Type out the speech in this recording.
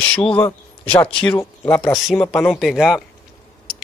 Chuva, já tiro lá para cima para não pegar.